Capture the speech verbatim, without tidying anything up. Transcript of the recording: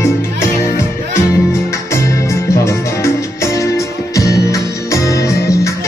Hello.